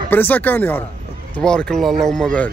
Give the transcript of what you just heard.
Presa canario. تبارك الله، اللهم بارك.